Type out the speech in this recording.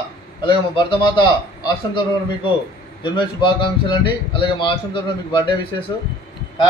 అలాగే మా భరతమాత ఆశ్రమం తరఫున మీకు జన్మ శుభాకాంక్షలు అండి. అలాగే మా ఆశ్రమం తరఫున మీకు బర్త్డే విషెస్.